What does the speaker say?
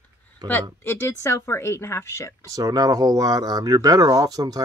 But it did sell for 8.5 shipped. So not a whole lot. You're better off sometimes.